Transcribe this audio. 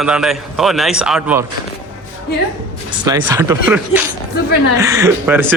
എന്താണ്ടേ? Oh, nice art work. Nice art work. Super nice. വരച്ചു.